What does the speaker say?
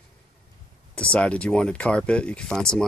Decided you wanted carpet, you can find some